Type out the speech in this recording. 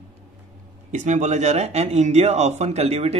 इसमें बोला जा रहा है and India often cultivated.